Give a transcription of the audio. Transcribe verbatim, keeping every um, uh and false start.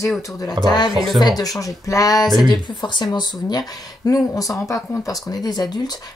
Autour de la Ah bah, forcément. table et le fait de changer de place et Mais oui. de plus forcément se souvenir. Nous, on s'en rend pas compte parce qu'on est des adultes.